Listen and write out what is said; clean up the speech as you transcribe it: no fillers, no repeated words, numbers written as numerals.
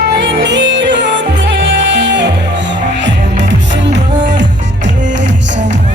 এমন সুন্দর দেশ।